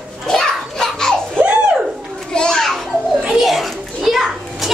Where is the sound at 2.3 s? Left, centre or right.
Centre.